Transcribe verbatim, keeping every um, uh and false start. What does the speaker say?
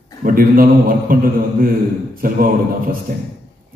But இருந்தாலும் work பண்ணுறது வந்து செல்வாவோட தான் ஃபஸ்ட் டைம்.